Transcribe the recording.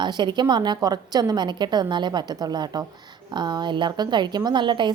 ശരിക്കും പറഞ്ഞാൽ കുറച്ചൊന്ന് മെനക്കെട്ട് നിന്നാലേ പറ്റത്തുള്ളൂ കേട്ടോ. എല്ലാവർക്കും കഴിക്കുമ്പോൾ നല്ല ടേസ്റ്റ്.